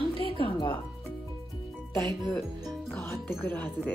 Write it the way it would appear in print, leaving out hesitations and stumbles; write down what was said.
安定感がだいぶ変わってくるはずです。